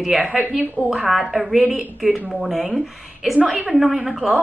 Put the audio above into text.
Video. Hope you've all had a really good morning. It's not even 9 o'clock.